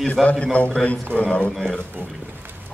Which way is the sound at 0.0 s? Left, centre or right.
Centre.